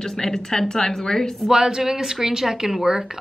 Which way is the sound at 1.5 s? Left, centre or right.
Right.